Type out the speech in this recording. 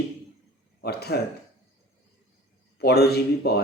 অর্থাৎ পরজীবী পাওয়া।